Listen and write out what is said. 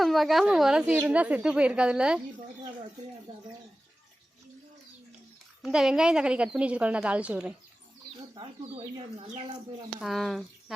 பார்க்காம உரசி இருந்தால் செத்து போயிருக்காதுல்ல. இந்த வெங்காயம் தக்காளி கட் பண்ணி வச்சிருக்கோம், நான் தாளிச்சு விட்றேன். ஆ.